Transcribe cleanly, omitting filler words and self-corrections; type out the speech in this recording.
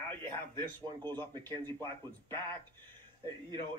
Now you have this one goes off Mackenzie Blackwood's back. You know,